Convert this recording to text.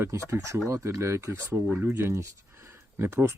Здатні співчувати, для яких слово людяність не просто.